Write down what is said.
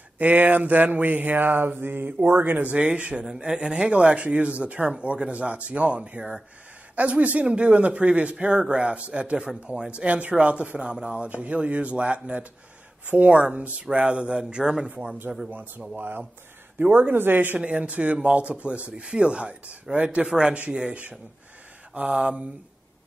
And then we have the organization, and Hegel actually uses the term Organisation here, as we've seen him do in the previous paragraphs at different points and throughout the phenomenology. He'll use Latinate forms rather than German forms every once in a while. The organization into multiplicity, Vielheit, right? Differentiation.